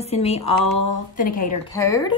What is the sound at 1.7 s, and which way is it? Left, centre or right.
Speech, centre.